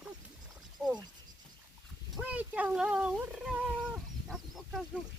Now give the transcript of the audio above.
О, витягла, ура! Зараз покажу.